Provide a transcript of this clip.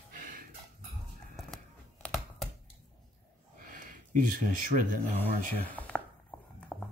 You're just going to shred that now, aren't you?